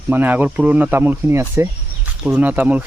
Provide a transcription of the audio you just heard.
মানে আগৰ পুৰণা তামোলখিনি আছে, পুৰণা তামোল।